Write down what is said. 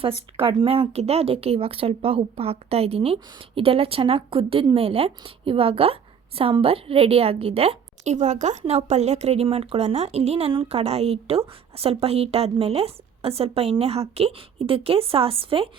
First ಕಡಿಮೆ ಹಾಕಿದ್ದೆ, ಅದಕ್ಕೆ ಇವಾಗ ಸ್ವಲ್ಪ ಉಪ್ಪು ಹಾಕ್ತಾಯಿದ್ದೀನಿ. ಇದೆಲ್ಲ ಚೆನ್ನಾಗಿ ಕುದ್ದಿದ ಮೇಲೆ ಇವಾಗ ಸಾಂಬಾರು ರೆಡಿಯಾಗಿದೆ. ಇವಾಗ ನಾವು ಪಲ್ಯಕ್ಕೆ ರೆಡಿ ಮಾಡ್ಕೊಳ್ಳೋಣ. ಇಲ್ಲಿ ನಾನು ಕಡಾಯಿ ಇಟ್ಟು ಸ್ವಲ್ಪ ಹೀಟ್ ಆದಮೇಲೆ ಸ್ವಲ್ಪ ಎಣ್ಣೆ ಹಾಕಿ ಇದಕ್ಕೆ ಸಾಸಿವೆ.